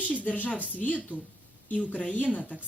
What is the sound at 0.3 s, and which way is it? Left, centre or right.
A woman's voice, left.